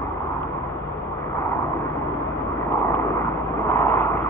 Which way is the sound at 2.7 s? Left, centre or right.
Centre.